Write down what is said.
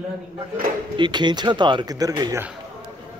ये खींचा तार किधर गई है?